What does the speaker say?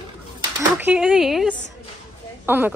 How cute are these? Oh my god.